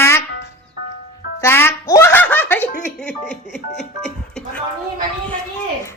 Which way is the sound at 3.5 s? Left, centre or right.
Left.